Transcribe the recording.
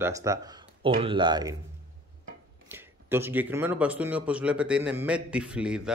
Τα online. Το συγκεκριμένο μπαστούνι, όπως βλέπετε, είναι με τυφλίδα.